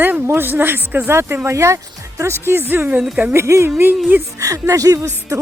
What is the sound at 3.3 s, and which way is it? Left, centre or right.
Speech, right.